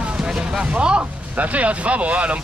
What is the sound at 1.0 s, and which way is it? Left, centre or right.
Speech, right.